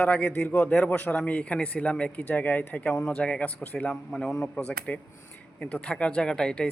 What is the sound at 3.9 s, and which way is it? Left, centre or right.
Speech, centre.